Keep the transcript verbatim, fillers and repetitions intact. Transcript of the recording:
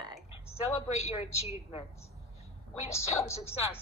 Celebrate your achievements. We assume success.